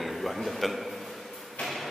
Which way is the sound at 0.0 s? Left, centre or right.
Centre.